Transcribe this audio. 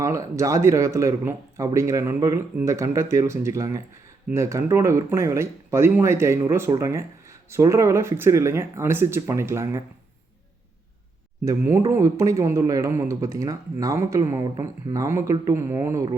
ஜாதி ரகத்தில் இருக்கணும் அப்படிங்கிற நண்பர்கள் இந்த கன்றை தேர்வு செஞ்சுக்கலாங்க. இந்த கன்றோட விற்பனை விலை 13,500 ரூவா சொல்கிறேங்க. சொல்கிற விலை ஃபிக்ஸடு இல்லைங்க, அனுசரித்து பண்ணிக்கலாங்க. இந்த மூன்றும் விற்பனைக்கு வந்துள்ள இடம் வந்து பார்த்திங்கன்னா நாமக்கல் மாவட்டம், நாமக்கல் டு மோகனூர்.